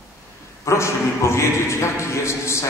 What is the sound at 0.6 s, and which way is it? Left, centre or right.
A man's voice, left.